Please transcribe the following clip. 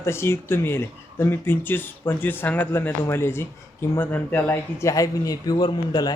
तशी विकतो मी याले. तर मी 25 25 सांगितलं मी तुम्हाला याची किंमत आणि त्या लायकीची आहे बी नाही, प्युअर मुंडल आहे.